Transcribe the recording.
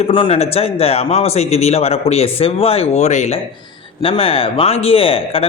இருக்கணும்னு நினச்சா இந்த அமாவாசை திதியில் வரக்கூடிய செவ்வாய் ஓரையில் நம்ம வாங்கிய கடன்.